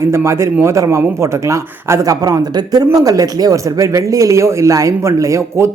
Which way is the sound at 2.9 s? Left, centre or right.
Right.